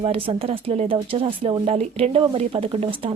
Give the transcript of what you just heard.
వారు సొంత రాశిలో లేదా ఉచ్చ రాశిలో ఉండాలి. 2వ మరియు 11వ స్థానం.